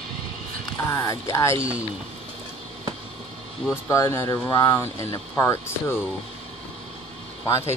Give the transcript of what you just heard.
Ah, got him. We'll start another round in the part 2. Quante.